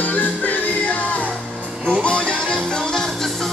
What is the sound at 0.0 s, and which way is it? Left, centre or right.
Music, left.